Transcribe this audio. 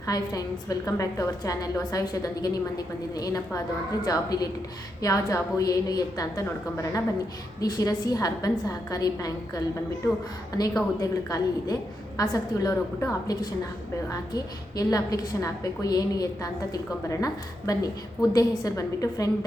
Hi friends, welcome back to our channel. ಹೊಸ ವಿಷಯದೊಂದಿಗೆ ನಿಮ್ಮೊಂದಿಗೆ ಬಂದಿದ್ದೀನಿ. ಏನಪ್ಪ ಅದು ಅಂದರೆ ಜಾಬ್ ರಿಲೇಟೆಡ್. ಯಾವ ಜಾಬು, ಏನು, ಎತ್ತ ಅಂತ ನೋಡ್ಕೊಂಬರೋಣ ಬನ್ನಿ. The Sirsi urban ಸಹಕಾರಿ ಬ್ಯಾಂಕಲ್ಲಿ ಬಂದುಬಿಟ್ಟು ಅನೇಕ ಹುದ್ದೆಗಳು ಖಾಲಿ ಇದೆ. ಆಸಕ್ತಿ ಉಳ್ಳವರು ಹೋಗ್ಬಿಟ್ಟು ಅಪ್ಲಿಕೇಶನ್ ಹಾಕಿ. ಎಲ್ಲ ಅಪ್ಲಿಕೇಶನ್ ಹಾಕಬೇಕು, ಏನು ಎತ್ತ ಅಂತ ತಿಳ್ಕೊಂಬರೋಣ ಬನ್ನಿ. ಹುದ್ದೆ ಹೆಸರು ಬಂದುಬಿಟ್ಟು ಫ್ರಂಟ್.